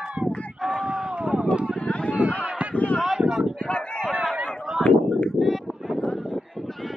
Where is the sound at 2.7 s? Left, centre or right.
Left.